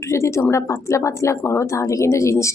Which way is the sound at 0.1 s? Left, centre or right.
Left.